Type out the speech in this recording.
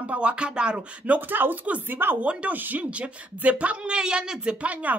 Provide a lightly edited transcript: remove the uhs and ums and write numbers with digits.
Wakadaro nokuti hausi kuziva hondo zhinji dzepamweya nedzepanyama.